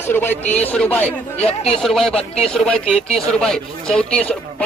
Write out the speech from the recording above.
रुपये, 30 रुपये, 31 रुपये, 32 रुपये, 33 रुपये, 34.